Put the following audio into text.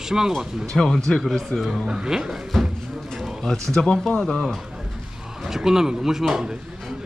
심한 것 같은데. 제가 언제 그랬어요? 예? 아, 진짜 뻔뻔하다. 직권남용 너무 심하던데.